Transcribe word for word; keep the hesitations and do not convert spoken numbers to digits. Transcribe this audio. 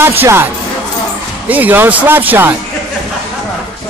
Slap shot. There you go, slap shot.